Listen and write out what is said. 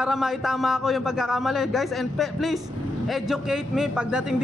Para maitama ko yung pagkakamali, guys, and please educate me pagdating.